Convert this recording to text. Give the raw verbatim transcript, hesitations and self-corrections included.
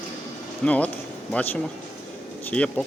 Ну от, бачимо, чи є попит.